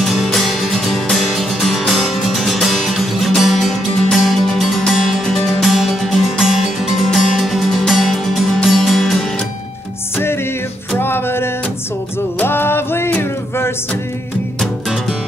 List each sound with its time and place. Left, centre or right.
0.0 s music: centre
5.5 s music: centre
10.1 s music: left